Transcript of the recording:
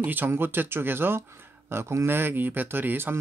이 전고체 쪽에서 국내 이 배터리